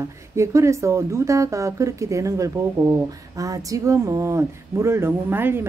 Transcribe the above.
예, 그래서 누다가 그렇게 되는 걸 보고, 아, 지금은 물을 너무 말리면